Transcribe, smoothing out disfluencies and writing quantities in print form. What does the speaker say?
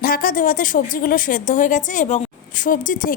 ঢাকা দেওয়াতে সবজিগুলো সেদ্ধ হয়ে গেছে এবং সবজি থেকে।